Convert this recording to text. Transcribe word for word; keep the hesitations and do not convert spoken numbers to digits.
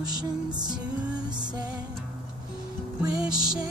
Oceans to the sand, wishing.